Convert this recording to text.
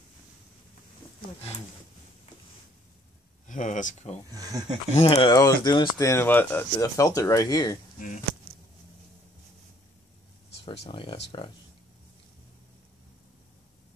Oh, that's cool. I was doing standing, but I felt it right here. Mm. It's the first time I got scratched.